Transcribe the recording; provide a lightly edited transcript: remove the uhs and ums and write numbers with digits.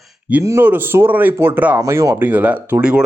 இன்னொரு சூரரை போற்ற அமையும் அப்படிங்கிறதுல துளி கூட.